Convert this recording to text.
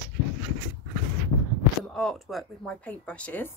Some artwork with my paintbrushes.